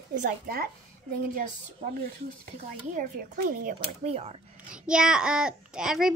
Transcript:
Is like that. Then you can just rub your toothpick right here if you're cleaning it like we are. Yeah, everybody.